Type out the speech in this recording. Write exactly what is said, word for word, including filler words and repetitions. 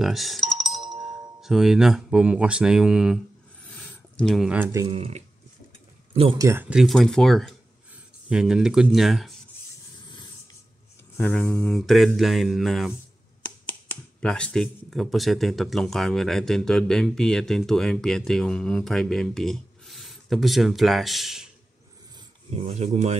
Plus. So yun na, bumukas na yung yung ating Nokia three point four. Yan, yung likod niya. Parang thread line na plastic. Tapos ito yung tatlong camera. Ito yung twelve megapixel, ito yung two megapixel, ito yung five megapixel. Tapos yung flash. Diba? So gumana.